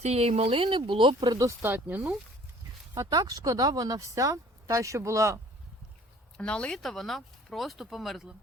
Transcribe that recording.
Цієї малини було предостатньо. Ну, а так, шкода, вона вся, та, що була налита, вона просто померзла.